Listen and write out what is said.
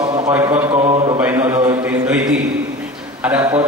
nokorikot kou do baino doiti. Ada po